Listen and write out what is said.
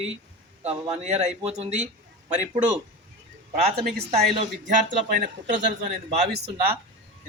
1 year అయిపోతుంది. మరి ఇప్పుడు ప్రాథమిక స్థాయిలో విద్యార్థులపైన కుట్ర జరుగుతుందని నేను భావిస్తున్నా.